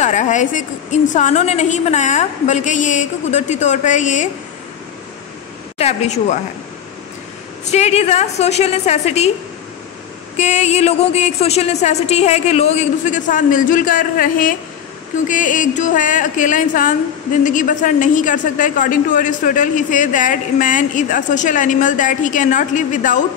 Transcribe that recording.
रहा है। इसे इंसानों ने नहीं बनाया, बल्कि ये एक कुदरती तौर पर ये इस्टेब्लिश हुआ है। State is a social necessity, कि ये लोगों की एक सोशल नेसेसिटी है कि लोग एक दूसरे के साथ मिलजुल कर रहें, क्योंकि एक जो है अकेला इंसान ज़िंदगी बसर नहीं कर सकता। According to Aristotle, he say that man is a social animal that he can not live without।